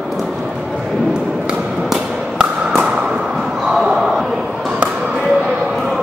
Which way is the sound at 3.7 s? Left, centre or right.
Centre.